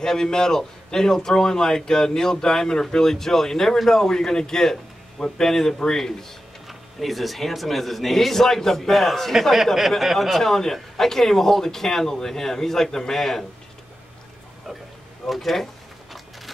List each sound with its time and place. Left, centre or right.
0.0 s a man's voice: centre
6.7 s speech: centre
15.2 s speech: centre